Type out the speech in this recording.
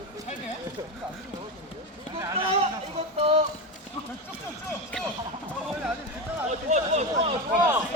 이것도. 좋아, 좋아, 좋아, 좋아.